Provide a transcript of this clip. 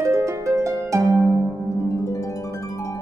(no speech)